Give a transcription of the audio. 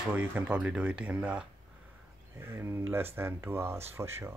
So you can probably do it in less than 2 hours for sure.